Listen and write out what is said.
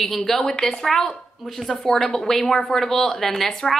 You can go with this route, which is affordable, way more affordable than this route.